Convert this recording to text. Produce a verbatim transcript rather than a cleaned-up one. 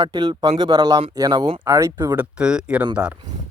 பங்கு பெறலாம் எனவும் அழைப்பு விடுத்து இருந்தார்.